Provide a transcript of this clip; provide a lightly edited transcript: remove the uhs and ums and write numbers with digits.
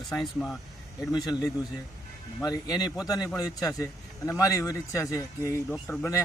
સાયન્સમાં એડમિશન લીધું છે અને મારી એની પોતાની પણ ઈચ્છા છે અને મારી ઈચ્છા છે કે એ ડૉક્ટર બને.